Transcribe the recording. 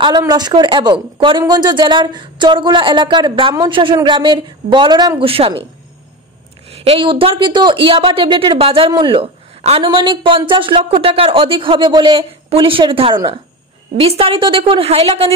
আলম লস্কর এবং করিমগঞ্জ জেলার চরগুলা এলাকার ব্রাহ্মণ শাসন গ্রামের বলরাম গোস্বামী। এই উদ্ধারকৃত ইয়াবা ট্যাবলেটের বাজার মূল্য আনুমানিক 50 লক্ষ টাকার অধিক হবে বলে পুলিশের ধারণা। বিস্তারিত দেখুন হাইলাকান্দি।